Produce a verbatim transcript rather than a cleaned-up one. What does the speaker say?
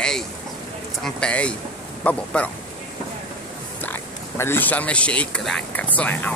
Sampei, vabbè, però dai, meglio di Sharm el Sheikh, dai, cazzo è, no?